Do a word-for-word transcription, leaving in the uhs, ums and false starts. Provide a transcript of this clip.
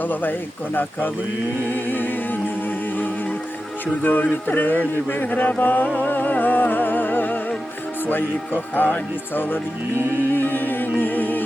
Соловейко на калині чудові трелі вигравав своїй коханій солов'їні.